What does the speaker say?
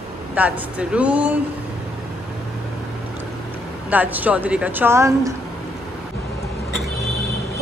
That's the room. That's Chaudhary ka Chand.